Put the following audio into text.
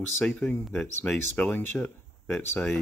Seeping, that's me spilling shit. That's a